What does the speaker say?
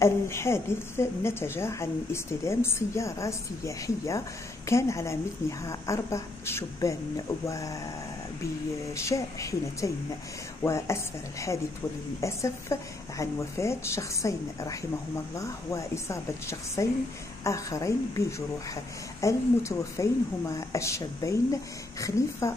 الحادث نتج عن اصطدام سيارة سياحية كان على متنها 4 شبان وبشاحنتين، وأسفر الحادث وللأسف عن وفاة شخصين رحمهما الله وإصابة شخصين آخرين بجروح. المتوفين هما الشابين خليفة.